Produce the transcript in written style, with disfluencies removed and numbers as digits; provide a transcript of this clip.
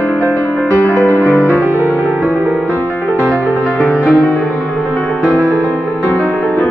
(no speech)